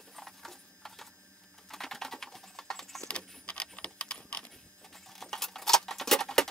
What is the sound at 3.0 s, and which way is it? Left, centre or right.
Keys jangling, left.